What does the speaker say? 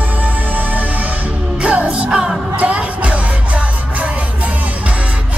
'Cause I'm that girl that drives you crazy.